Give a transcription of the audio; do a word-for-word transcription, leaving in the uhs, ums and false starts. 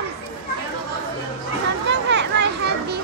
Something hit my head.